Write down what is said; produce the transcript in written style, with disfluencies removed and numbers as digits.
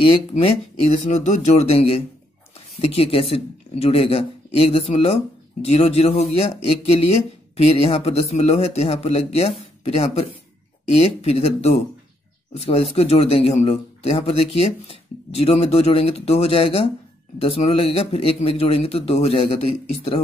1 में 1.2 जोड़ देंगे। देखिए कैसे जुड़ेगा, 1.00 हो गया 1 के लिए, फिर यहाँ पर दशमलव है तो यहाँ पर लग गया, फिर यहाँ पर 1, फिर इधर 2, उसके बाद इसको जोड़ देंगे हम लोग। तो यहाँ पर देखिए 0 में 2 जोड़ेंगे तो 2 हो जाएगा, दशमलव लगेगा, फिर 1 में 1 जोड़ेंगे तो 2 हो जाएगा। तो इस तरह।